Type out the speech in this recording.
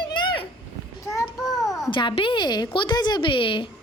যাবে? কোথায় যাবে?